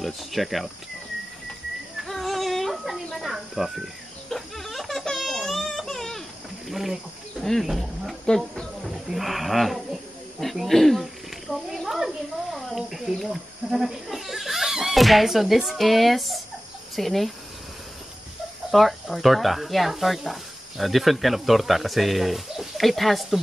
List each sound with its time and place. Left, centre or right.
0.0 s speech: centre
2.0 s music: centre
3.2 s speech: centre
4.3 s baby cry: centre
6.7 s speech: centre
8.3 s speech: centre
8.8 s a child's voice: centre
12.4 s a sound: centre
13.7 s speech: centre
18.7 s speech: centre